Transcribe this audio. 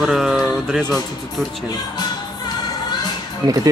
Odrezali tudi v Turčiji, no. Nekateri.